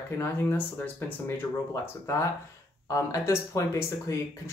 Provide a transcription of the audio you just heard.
Recognizing this, so there's been some major roadblocks with that. At this point, basically,